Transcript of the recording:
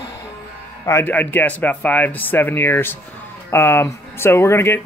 I'd guess about 5 to 7 years. So we're going to get